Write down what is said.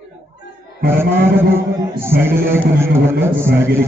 പരമാവധി സൈഡിലേക്ക് നിന്നുകൊണ്ട് സഹകരിക്കുക.